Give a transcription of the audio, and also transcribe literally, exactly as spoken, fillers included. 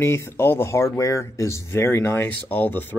All the hardware is very nice. All the threads.